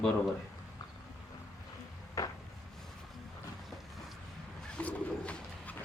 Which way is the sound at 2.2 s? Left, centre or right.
Left.